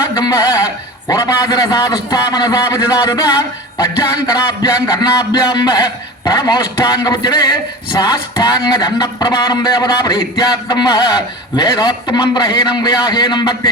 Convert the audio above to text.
ఉరపాదిరసాదుష్టామనసాపతిసాదుత పద్యాంకరాభ్యాం కర్ణాభ్యాం ప్రణమోష్టాంగముచ్యతే సాష్టాంగ దండ ప్రమాణం దేవతా ప్రీత్యార్థం వేదోత్తమంత్రహీనం క్రియాహీనం భక్తి.